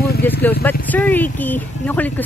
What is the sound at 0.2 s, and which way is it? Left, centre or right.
Speech, centre.